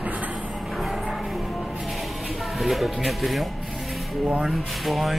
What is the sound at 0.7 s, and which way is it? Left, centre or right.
Music, centre.